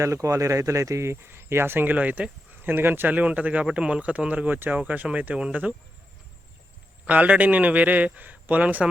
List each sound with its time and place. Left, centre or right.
0.0 s speech: right
1.2 s speech: right
2.6 s speech: right
3.1 s a man's voice: right
7.0 s a man's voice: right